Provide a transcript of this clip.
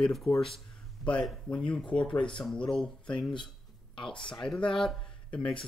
Of course, but when you incorporate some little things outside of that, it makes a